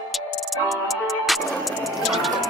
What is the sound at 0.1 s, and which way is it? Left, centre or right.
Music, centre.